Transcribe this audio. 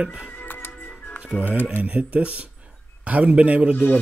Let's go ahead and hit this. I haven't been able to do a